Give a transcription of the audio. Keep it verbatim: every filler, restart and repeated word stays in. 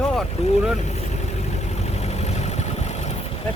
ยอดดูนั่น